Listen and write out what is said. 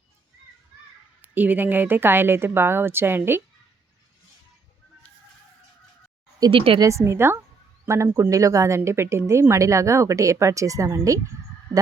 ఈ విధంగా అయితే కాయలు అయితే బాగా వచ్చాయండి. ఇది టెర్రస్ మీద మనం కుండీలో కాదండి పెట్టింది, మడిలాగా ఒకటి ఏర్పాటు చేసామండి.